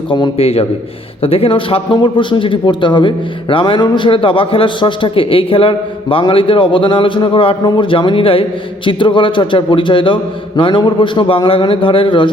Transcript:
Common পেয়ে যাবে। তো দেখে নাও 7 নম্বর প্রশ্ন যেটি পড়তে হবে, রামায়ণ অনুসারে দাবা খেলার স্রষ্টাকে, এই খেলার বাঙালিদের অবদান আলোচনা করো। 8 নম্বর, যামিনী রায় চিত্রকলা চর্চার পরিচয় দাও। 9 নম্বর প্রশ্ন, বাংলা গানের ধারার।